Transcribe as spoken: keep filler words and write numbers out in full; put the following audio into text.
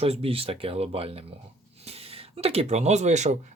Щось більш таке глобальне мого. Ну, такий прогноз вийшов.